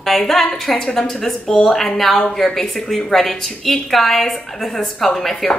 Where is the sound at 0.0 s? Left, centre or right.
Centre.